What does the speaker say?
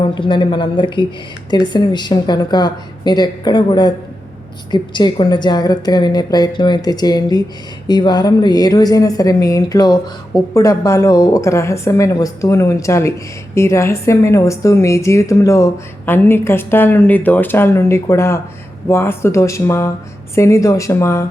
ఉంటుందని మనందరికీ తెలిసిన విషయం కనుక మీరు ఎక్కడ కూడా స్కిప్ చేయకుండా జాగ్రత్తగా వినే ప్రయత్నం అయితే చేయండి. ఈ వారంలో ఏ రోజైనా సరే మీ ఇంట్లో ఉప్పు డబ్బాలో ఒక రహస్యమైన వస్తువును ఉంచాలి. ఈ రహస్యమైన వస్తువు మీ జీవితంలో అన్ని కష్టాల నుండి, దోషాల నుండి కూడా, వాస్తు దోషమా, శని దోషమా,